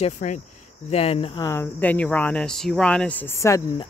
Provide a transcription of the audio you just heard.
Different than Uranus. Uranus is sudden,